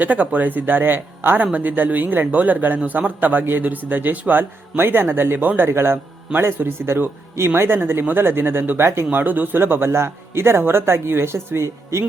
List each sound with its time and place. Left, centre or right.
0.0 s a man's voice: right
4.8 s speech: right